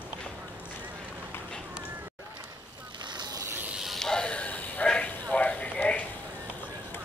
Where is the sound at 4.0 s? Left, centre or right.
Centre.